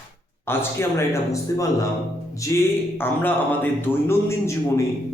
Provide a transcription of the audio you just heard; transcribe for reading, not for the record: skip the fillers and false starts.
আজকে আমরা এটা বুঝতে পারলাম যে আমরা আমাদের দৈনন্দিন জীবনে।